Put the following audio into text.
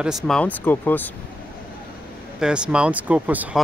That is Mount Scopus. There's Mount Scopus.